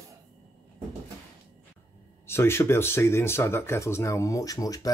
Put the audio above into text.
So you should be able to see the inside of that kettle is now much, much better.